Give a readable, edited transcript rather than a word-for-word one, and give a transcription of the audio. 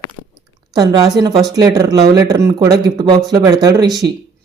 తను రాసిన first letter, love లెటర్ని కూడా గిఫ్ట్ బాక్స్లో పెడతాడు రిషి.